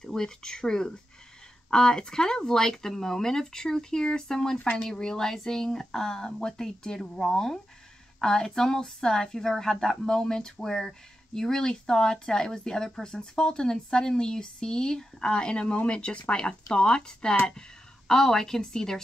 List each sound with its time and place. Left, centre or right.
0.0 s speech: centre